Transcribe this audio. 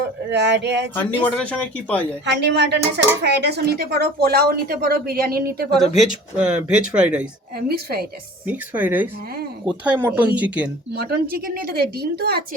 রেয়াজি। হান্ডি মাটনের সঙ্গে কি পাওয়া যায়? হান্ডি মাটনের সাথে ফ্রাইড রাইসও নিতে পারো, পোলাও নিতে পারো, বিরিয়ানি নিতে পারো। আচ্ছা, veg fried rice. Mix fried rice. Mix fried rice. হ্যাঁ। কোথায় mutton chicken? Mutton chicken নেই তো, ডিম তো আছে।